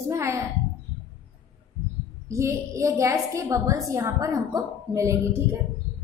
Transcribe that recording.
इसमें ये गैस के बबल्स यहाँ पर हमको मिलेंगे, ठीक है।